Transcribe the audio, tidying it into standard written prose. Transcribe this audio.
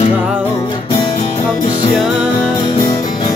Ikaw ang siyang.